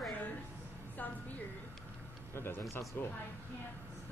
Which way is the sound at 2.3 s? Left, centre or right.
Left.